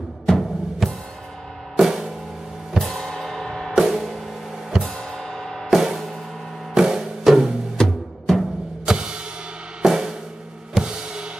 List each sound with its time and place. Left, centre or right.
0.3 s music: centre
2.9 s music: centre
3.7 s music: centre
4.8 s music: centre
5.7 s music: centre
7.7 s music: centre
8.8 s music: centre
10.7 s drum kit: centre